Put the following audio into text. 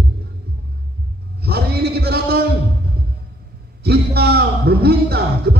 Hari ini kita datang, kita meminta kepada